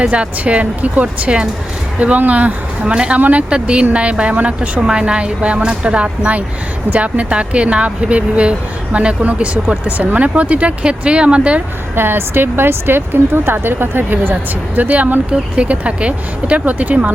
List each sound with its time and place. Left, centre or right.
0.1 s speech: right
2.9 s speech: centre
3.2 s speech: right
3.5 s speech: right
11.9 s speech: right
14.8 s speech: right